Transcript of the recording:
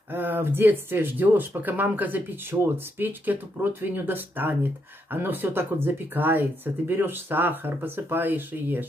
В детстве ждешь, пока мамка запечет, с печки эту противню достанет. Оно все так вот запекается. Ты берешь сахар, посыпаешь и ешь.